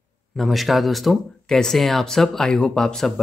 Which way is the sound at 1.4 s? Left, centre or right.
Centre.